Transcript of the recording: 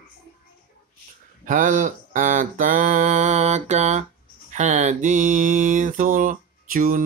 Hal ataka hadithul.